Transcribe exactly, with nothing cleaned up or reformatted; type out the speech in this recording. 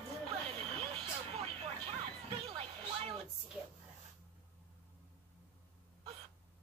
But in the new show, forty-four Cats, they like wild She needs to get let out.